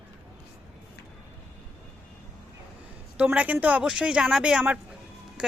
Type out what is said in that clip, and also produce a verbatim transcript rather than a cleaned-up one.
তোমরা কিন্তু অবশ্যই জানাবে আমার।